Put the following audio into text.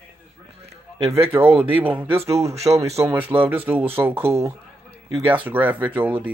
And Victor Oladipo, this dude showed me so much love. This dude was so cool. You got to grab Victor Oladipo.